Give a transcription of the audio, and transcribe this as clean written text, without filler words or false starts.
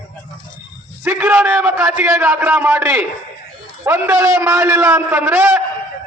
ಶೀಘ್ರ ನೇಮಕಾತಿಗೆ ಆಗ್ರಹ ಮಾಡ್ರಿ. ಒಂದೇಳೆ ಮಾಡಲಿಲ್ಲ ಅಂತಂದ್ರೆ.